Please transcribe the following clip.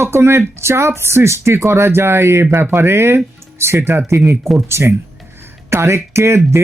রকমের চাপ সৃষ্টি করা যায় এ ব্যাপারে সেটা তিনি করছেন। তারেককে।